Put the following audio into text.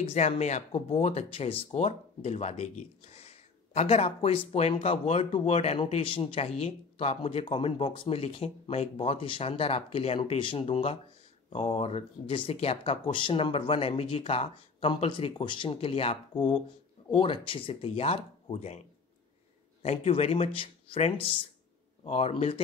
Exam में आपको बहुत अच्छा स्कोर दिलवा देगी। अगर आपको इस पोएम का word to word annotation चाहिए तो आप मुझे कमेंट बॉक्स में लिखें, मैं एक बहुत ही शानदार आपके लिए एनोटेशन दूंगा और जिससे कि आपका question number 1 MEG का कंपलसरी क्वेश्चन के लिए आपको और अच्छे से तैयार हो जाएं। Thank you very much friends, और मिलते।